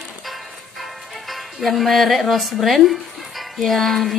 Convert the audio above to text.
Yang merek Rose Brand yang.